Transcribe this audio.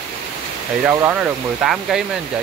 Thì đâu đó nó được 18 kg mấy anh chị.